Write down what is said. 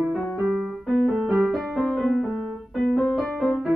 (no speech)